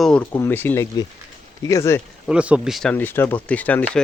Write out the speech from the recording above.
ওরকম মেশিন লাগবে, ঠিক আছে? ওগুলো 24 ট্রানজিস্টর, 32 ট্রানজিস্টর।